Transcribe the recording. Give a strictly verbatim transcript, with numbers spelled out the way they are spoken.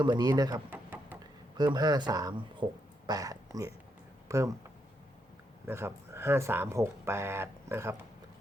มอันนี้นะครับ เพิ่ม ห้า สาม หก แปด เนี่ย เพิ่มนะครับ ห้า สาม หก แปด นะครับ